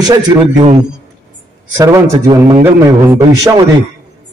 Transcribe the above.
वृद्धी होऊन सर्वांचं जीवन मंगलमय होऊन भविष्यामध्ये.